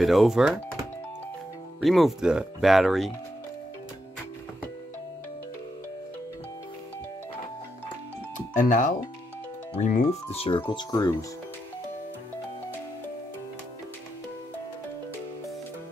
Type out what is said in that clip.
It over, remove the battery, and now remove the circled screws.